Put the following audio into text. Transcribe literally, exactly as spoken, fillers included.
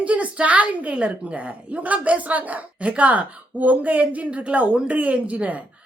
Engine Stalin கையில இருக்குங்க. இவங்கெல்லாம் பேசுறாங்க. ஏக்கா, உங்க என்ஜின் இருக்குல்ல, ஒன்றிய என்ஜினு.